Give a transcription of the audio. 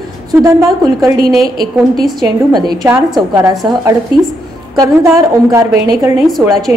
सुधन्वा कुलकर्णीने 29 चेंडूमध्ये 4 चौकारासह 38, कर्णधार ओमकार वेणेकरने 16.